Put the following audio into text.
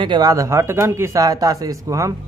के बाद हटगन की सहायता से इसको हम।